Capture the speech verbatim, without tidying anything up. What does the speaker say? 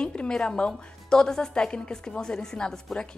Em primeira mão todas as técnicas que vão ser ensinadas por aqui.